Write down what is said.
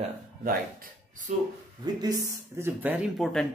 Right. So with this, this is a very important.